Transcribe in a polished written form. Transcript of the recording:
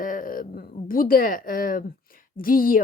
буде дієвим.